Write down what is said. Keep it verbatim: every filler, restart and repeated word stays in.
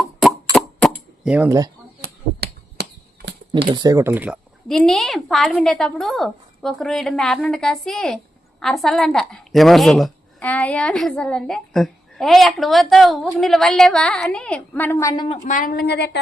ఏముందిలే, ఇట్లా చేయకొట్టాలి ఇట్లా. దీన్ని పాలు పిండేటప్పుడు ఒకరు ఈడ మేర నుండి కాసి అరసల్లంట. ఏమరసల్లా? ఏమని అరసల్లంటే, ఏ ఎక్కడ పోతావు, ఊకు నిలవలేవా అని మనం మనం మనం.